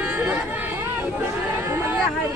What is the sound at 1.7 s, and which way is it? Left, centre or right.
Speech, right.